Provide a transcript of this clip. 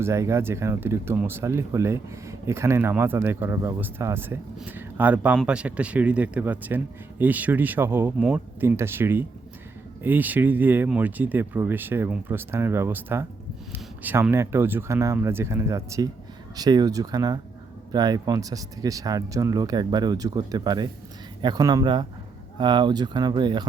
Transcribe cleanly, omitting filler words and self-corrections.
জায়গা যেখানে অতিরিক্ত মুসাল্লি হলে এখানে নামাজ আদায় করার ব্যবস্থা আছে। আর বাম পাশে একটা সিঁড়ি দেখতে পাচ্ছেন, এই সিঁড়ি সহ মোট তিনটা সিঁড়ি। এই সিঁড়ি দিয়ে মসজিদে প্রবেশে এবং প্রস্থানের ব্যবস্থা। সামনে একটা অজুখানা, আমরা যেখানে যাচ্ছি সেই অজুখানা প্রায় 50 থেকে 60 জন লোক একবারে অজু করতে পারে। এখন আমরা অজুখানা এখন।